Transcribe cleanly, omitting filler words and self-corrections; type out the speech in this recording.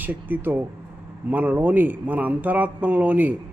శక్తితో మనలోని, మన అంతరాత్మలోని.